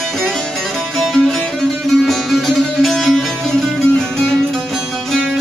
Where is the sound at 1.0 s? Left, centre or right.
Centre.